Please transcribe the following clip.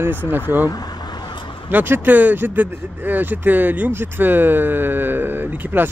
نستنى فيهم. Donc جيت اليوم، جيت في l'équipe.